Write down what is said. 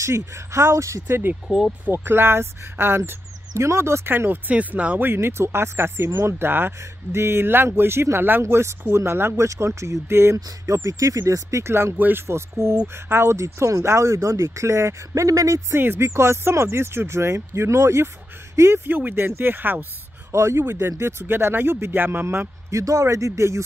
How she take dey cope for class, and you know those kind of things now wey you need to ask as a mother. The language, if na language school, na language country you dey, your pikin, if e dey speak language for school, how the tongue, how e don dey clear, many many things. Because some of these children, you know, if you with them dey house or you with them dey together, na you be their mama, you don already dey used.